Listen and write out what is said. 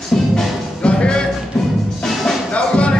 Y'all hear it? Now we're gonna